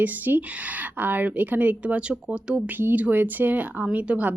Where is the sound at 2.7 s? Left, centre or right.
Right.